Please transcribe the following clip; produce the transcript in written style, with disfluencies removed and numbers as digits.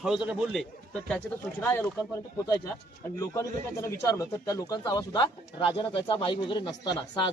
हळू जर बोलले तर त्याच्या त्या सूचना या लोकांपर्यंत पोहोचायच्या आणि लोकांनी जर काय त्यांना विचारलं तर त्या लोकांचा आवाज सुद्धा राजांना जायचा, माईक वगैरे नसताना.